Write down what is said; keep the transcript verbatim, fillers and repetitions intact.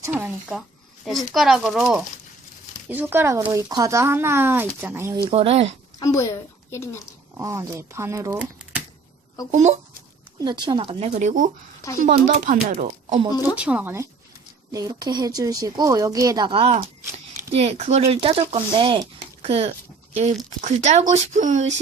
귀찮으니까. 네, 숟가락으로 이 숟가락으로 이 과자 하나 있잖아요. 이거를 안 보여요, 예린이 언니. 어, 네, 반으로. 어머? 혼자 튀어나갔네. 그리고 한 번 더 반으로. 어머, 또 튀어나가네. 네, 이렇게 해주시고 여기에다가 이제 그거를 짜줄 건데 그, 그 짜고 싶으신.